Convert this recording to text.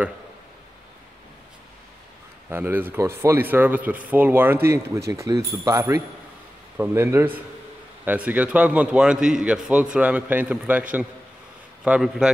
And it is of course fully serviced with full warranty, which includes the battery from Linders. So you get a 12-month warranty, you get full ceramic paint and protection, fabric protection.